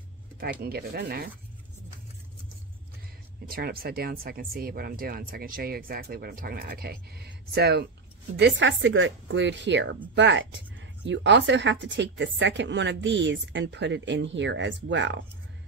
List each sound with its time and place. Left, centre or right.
0.4 s speech: right
3.4 s a woman's voice: right